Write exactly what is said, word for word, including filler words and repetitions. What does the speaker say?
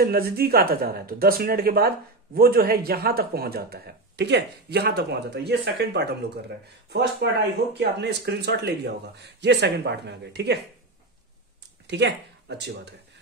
नजदीक आता जा रहा है, तो दस मिनट के बाद वो जो है यहां तक पहुंच जाता है, ठीक है, यहां तक पहुंच जाता है। ये सेकंड पार्ट हम लोग कर रहे हैं। First part I hope कि आपने स्क्रीनशॉट ले लिया होगा, ये सेकंड पार्ट में आ गए, ठीक है, ठीक है, अच्छी बात है।